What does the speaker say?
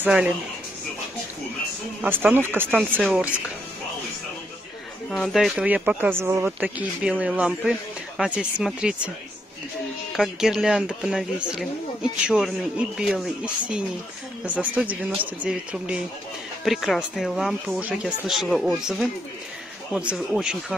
Зале. Остановка станции Орск. До этого я показывала вот такие белые лампы. А здесь, смотрите, как гирлянды понавесили. И черный, и белый, и синий. За 199 рублей. Прекрасные лампы. Уже я слышала отзывы. Отзывы очень хорошие.